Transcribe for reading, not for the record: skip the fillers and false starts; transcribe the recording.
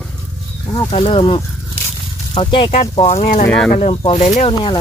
เฮาก็เริ่มเข้าใจการปอกแน่แล้วเนาะ แม่น ก็เริ่มปอกได้เร็วแน่แล้ว